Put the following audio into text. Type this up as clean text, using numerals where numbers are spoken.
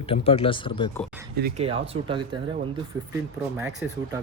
Temper glass ತರಬೇಕು. ಇದಕ್ಕೆ ಯಾವ್ದು ಸೂಟ್ ಆಗುತ್ತೆ ಅಂದರೆ ಒಂದು 15 ಪ್ರೋ ಮ್ಯಾಕ್ಸೇ ಸೂಟ್.